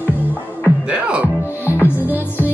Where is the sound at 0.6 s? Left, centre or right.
Centre.